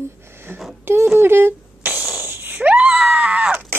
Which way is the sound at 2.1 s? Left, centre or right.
Right.